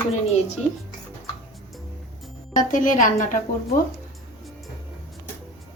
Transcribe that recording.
করে নিয়েছি। তেলে রান্নাটা করব।